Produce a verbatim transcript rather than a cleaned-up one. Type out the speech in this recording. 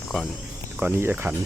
ก่อนก่อนที่จะขัน